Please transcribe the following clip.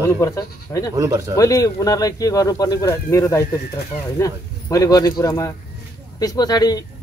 हुनुपर्छ होइन, हुनुपर्छ। मैले उनीहरूलाई के गर्नुपर्ने कुरा मेरो दायित्वभित्र छ होइन, मैले गर्ने कुरामा। त्यस पछाडि।